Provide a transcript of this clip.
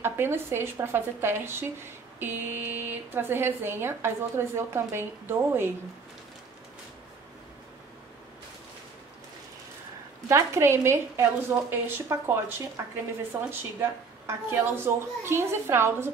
Apenas 6 para fazer teste e trazer resenha. As outras eu também doei. Da Cremer, ela usou este pacote, a Cremer versão antiga. Aqui ela usou 15 fraldas. O